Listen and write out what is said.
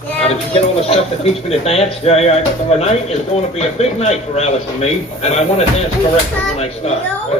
Now, did you get all the stuff to teach me to dance? Yeah, I got the Tonight is going to be a big night for Alice and me, and I want to dance correctly when I start.